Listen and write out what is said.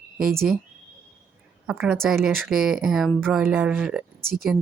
এই যে আপনারা চাইলে আসলে ব্রয়লার চিকেন।